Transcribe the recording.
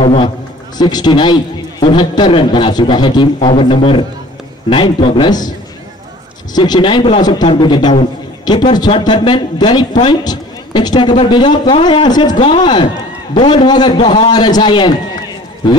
69 69 run बना चुका है team. Over number 9 progress. 69 loss of third wicket down. Keeper short third man gully point extra cover भेजो, gone, bowled हो गए। बहुत अच्छा गेंद।